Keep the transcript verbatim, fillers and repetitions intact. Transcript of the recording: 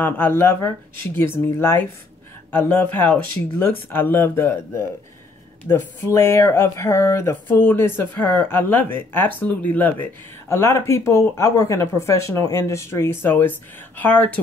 Um, I love her. She gives me life. I love how she looks. I love the, the, the flair of her, the fullness of her. I love it. Absolutely love it. A lot of people, I work in a professional industry, so it's hard to